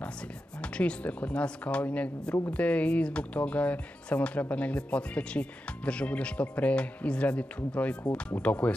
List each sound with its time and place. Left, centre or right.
0.6 s speech: left